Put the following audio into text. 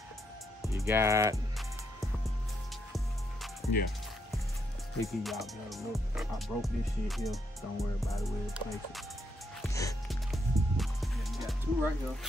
You got, yeah. Here y'all better look. I broke this shit here. Don't worry about it. We'll replace it. Yeah, you got two right here.